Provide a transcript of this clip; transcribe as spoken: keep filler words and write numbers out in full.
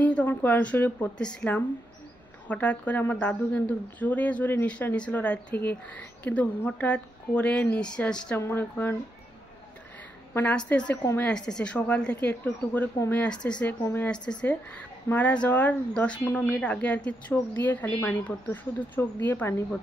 আমি তখন কোরআন শরীফ পড়তেছিলাম, হঠাৎ করে আমার দাদু কিন্তু জোরে জোরে নিঃশ্বাস নিয়েছিল রাত থেকে, কিন্তু হঠাৎ করে নিঃশ্বাসটা মনে করেন মানে আস্তে আস্তে কমে আসতেছে, সকাল থেকে একটু একটু করে কমে আসতেছে কমে আসতেছে। মারা যাওয়ার দশ পনেরো মিনিট আগে আর কি চোখ দিয়ে খালি পানি পড়তো, শুধু চোখ দিয়ে পানি পড়তো।